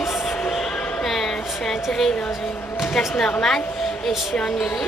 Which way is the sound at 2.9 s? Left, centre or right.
Centre.